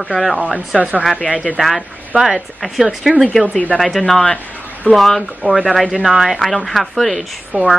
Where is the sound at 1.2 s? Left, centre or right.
Left.